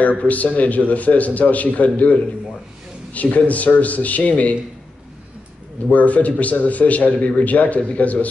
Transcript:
Percentage of the fish until she couldn't do it anymore. She couldn't serve sashimi where 50% of the fish had to be rejected because it was